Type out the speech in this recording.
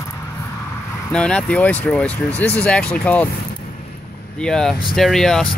No, not the oyster oysters. This is actually called the Asterias